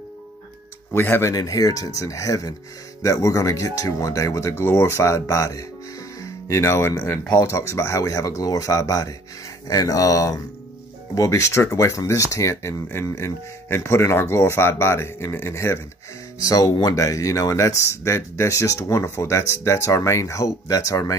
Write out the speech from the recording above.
We have an inheritance in heaven that we're going to get to one day with a glorified body. You know, and Paul talks about how we have a glorified body. And we'll be stripped away from this tent and put in our glorified body in heaven. So one day, you know, and that's just wonderful. That's our main hope. That's our main